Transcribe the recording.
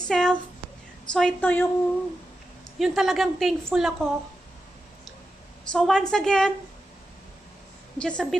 Myself. So ito yung talagang thankful ako. So once again, just a bit.